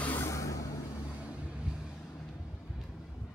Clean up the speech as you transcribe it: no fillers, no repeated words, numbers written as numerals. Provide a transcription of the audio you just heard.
(no speech)